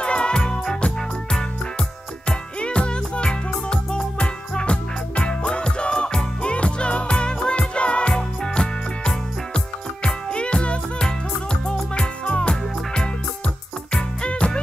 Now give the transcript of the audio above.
He listened to the poor man cry. Each and every day. He listened to the poor man sigh. And